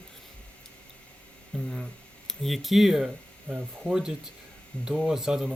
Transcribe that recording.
які входять до заданого.